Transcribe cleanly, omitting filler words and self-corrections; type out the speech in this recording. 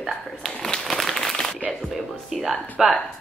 That for a second. You guys will be able to see that. But